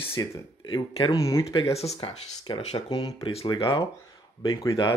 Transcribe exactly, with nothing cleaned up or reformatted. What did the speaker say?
Seda. Eu quero muito pegar essas caixas. Quero achar com um preço legal, bem cuidado.